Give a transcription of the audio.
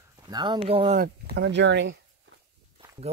Now I'm going on a journey.